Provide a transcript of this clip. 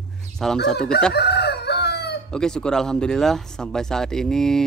Salam satu getah. Oke, syukur alhamdulillah sampai saat ini.